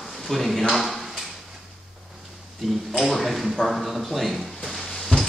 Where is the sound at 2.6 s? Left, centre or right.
Centre.